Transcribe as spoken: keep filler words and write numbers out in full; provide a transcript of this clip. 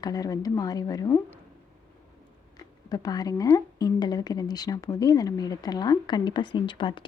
Colour வந்து மாறி வரும். இப்போ பாருங்கள், இந்த அளவுக்கு இருந்துச்சுன்னா போதும். இதை நம்ம எடுத்துடலாம். கண்டிப்பாக செஞ்சு பார்த்துட்டு.